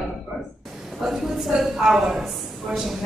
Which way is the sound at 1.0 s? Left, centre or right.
Centre.